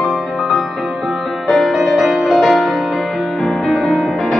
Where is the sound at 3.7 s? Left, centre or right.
Centre.